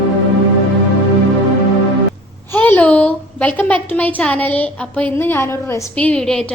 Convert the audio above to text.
Hello, welcome back to my channel. അപ്പോൾ ഇന്ന് ഞാനൊരു റെസിപ്പി വീഡിയോ ആയിട്ട്